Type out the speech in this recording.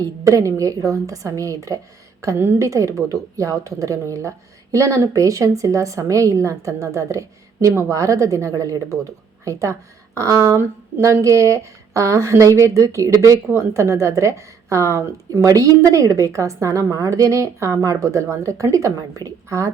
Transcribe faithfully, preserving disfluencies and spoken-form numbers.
ಇದ್ದರೆ, ನಿಮಗೆ ಇಡೋವಂಥ ಸಮಯ ಇದ್ದರೆ ಖಂಡಿತ ಇರ್ಬೋದು, ಯಾವ ತೊಂದರೆನೂ ಇಲ್ಲ. ಇಲ್ಲ ನಾನು ಪೇಷನ್ಸ್ ಇಲ್ಲ, ಸಮಯ ಇಲ್ಲ ಅಂತನ್ನೋದಾದರೆ ನಿಮ್ಮ ವಾರದ ದಿನಗಳಲ್ಲಿ ಇಡ್ಬೋದು, ಆಯಿತಾ? ನನಗೆ ನೈವೇದ್ಯಕ್ಕೆ ಇಡಬೇಕು ಅಂತನ್ನೋದಾದರೆ ಮಡಿಯಿಂದಲೇ ಇಡಬೇಕಾ, ಸ್ನಾನ ಮಾಡ್ದೇ ಮಾಡ್ಬೋದಲ್ವ ಅಂದರೆ ಖಂಡಿತ ಮಾಡಬೇಡಿ. ಆ.